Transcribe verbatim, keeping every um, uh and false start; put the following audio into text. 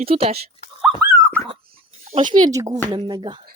I tu też. O, śmierdzi gównem mega.